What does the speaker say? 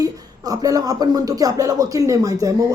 आपल्याला आपण म्हणतो की आपल्याला वकील नेमायचा आहे, मग.